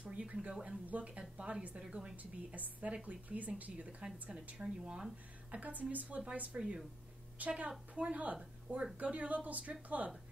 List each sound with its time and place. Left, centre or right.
0.0 s a sound: right
0.8 s a woman's voice: right
1.8 s a woman's voice: centre
2.5 s a woman's voice: right
5.5 s a woman's voice: right